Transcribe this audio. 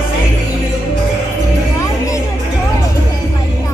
Why would they record it?